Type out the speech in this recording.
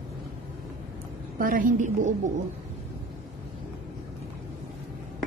Para hindi buo-buo.